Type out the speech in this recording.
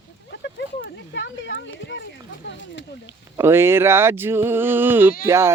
ओए राजू प्यार।